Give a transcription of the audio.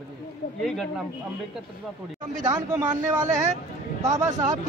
यही घटना, अम्बेडकर प्रतिमा तोड़ी। संविधान को मानने वाले हैं, बाबा साहब की।